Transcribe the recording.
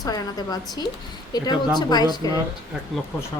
6 আনাতে পাচ্ছি। এটা হচ্ছে 22 ক্যারেট। 1,07।